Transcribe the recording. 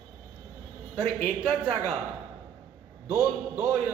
तर एकच जागा दोन.